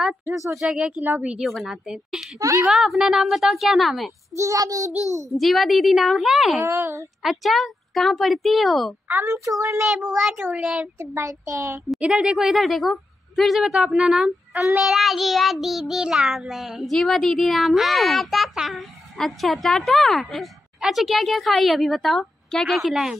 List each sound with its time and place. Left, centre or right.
0.3 s a woman's voice: centre
1.4 s child singing: centre
4.4 s a child's voice: right
5.4 s child singing: centre
6.6 s speech: right
7.2 s child singing: centre
9.2 s a child's voice: right
9.8 s a woman's voice: centre
11.0 s a child's voice: right
12.0 s a woman's voice: centre
14.8 s child singing: centre